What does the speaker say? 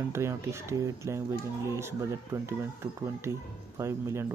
Country United States, language English, budget $21 to $25 million.